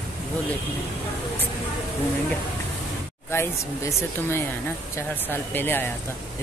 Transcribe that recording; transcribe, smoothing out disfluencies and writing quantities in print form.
वो देखने घूमेंगे। गाइस वैसे तो मैं यहाँ ना 4 साल पहले आया था।